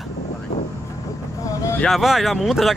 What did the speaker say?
Já vai, já monta, já.